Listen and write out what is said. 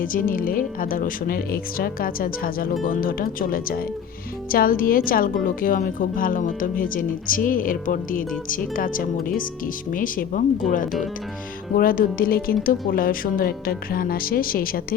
ভেজে নিলে আদা রসুনের এক্সট্রা কাঁচা ঝাঁঝালো গন্ধটা চলে যায়। চাল দিয়ে চালগুলোকেও আমি খুব ভালো মতো ভেজে নিচ্ছি। এরপর দিয়ে দিচ্ছি কাঁচামরিচ, কিশমিশ এবং গুঁড়া দুধ। গুঁড়া দুধ দিলে কিন্তু পোলাওয়ের সুন্দর একটা ঘ্রাণ আসে, সেই সাথে।